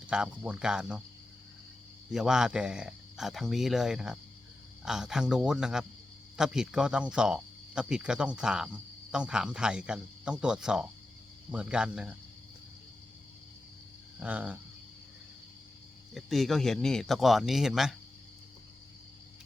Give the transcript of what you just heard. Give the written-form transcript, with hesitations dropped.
ตามกระบวนการเนาะ อย่าว่าแต่ทางนี้เลยนะครับ ทางโน้นนะครับ ถ้าผิดก็ต้องสอบ ถ้าผิดก็ต้องถาม ต้องถามไถ่กัน ต้องตรวจสอบ เหมือนกันนะครับ FC ก็เห็นนี่แต่ก่อนนี้เห็นไหม